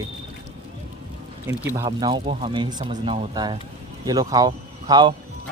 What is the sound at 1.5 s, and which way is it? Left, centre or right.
Speech, centre.